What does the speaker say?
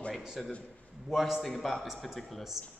Weight. So the worst thing about this particular